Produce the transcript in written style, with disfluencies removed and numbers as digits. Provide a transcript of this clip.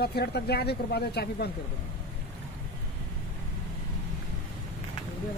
Thread तक जा दे, ओकर बाद चाबी बंद कर दे।